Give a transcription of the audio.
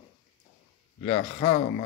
לאחר.